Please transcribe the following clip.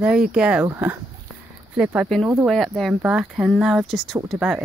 There you go. Flip, I've been all the way up there and back, and now I've just talked about